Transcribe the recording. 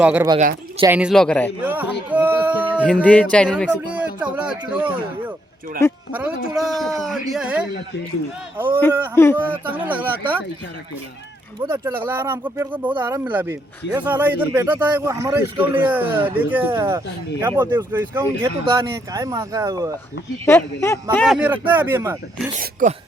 Blogger बघा, Chinese blogger आहे, Hindi Chinese mix. चवला चुड़ो फराळ चूड़ा दिया है और हमको चांगला लग रहा था, बहुत अच्छा लग रहा और हमको पेट को बहुत आराम मिला अभी। ये साला इधर बैठा था, वो हमारा इसका लेके, क्या बोलते हैं उसको, इसका घेत होता नहीं काय माका माका आम्ही रखता है अभी मग.